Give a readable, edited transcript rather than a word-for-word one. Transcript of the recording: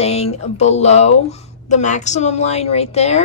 Staying below the maximum line right there.